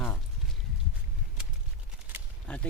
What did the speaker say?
हाँ। तो।